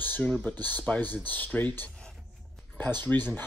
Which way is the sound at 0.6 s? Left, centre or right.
Left.